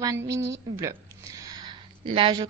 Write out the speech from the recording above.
One Mini bleu. Là, je